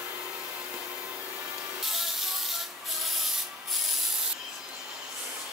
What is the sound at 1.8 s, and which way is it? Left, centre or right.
Rub, centre.